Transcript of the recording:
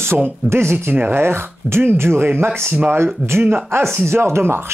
Ce sont des itinéraires d'une durée maximale d'1 à 6 heures de marche.